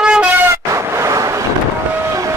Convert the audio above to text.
(no speech)